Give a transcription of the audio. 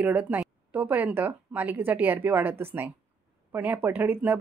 रडत नाही तोपर्यंत मालिकेचा TRP वाढतच नाही. पण या पठडीत न.